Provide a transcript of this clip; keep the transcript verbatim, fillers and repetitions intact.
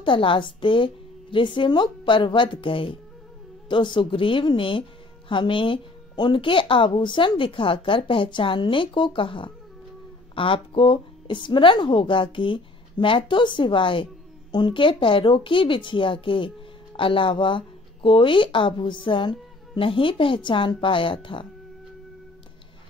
तलाशते ऋषिमुख पर्वत गए तो सुग्रीव ने हमें उनके आभूषण दिखाकर पहचानने को कहा। आपको स्मरण होगा कि मैं तो सिवाय उनके पैरों की बिछिया के अलावा कोई आभूषण नहीं पहचान पाया था।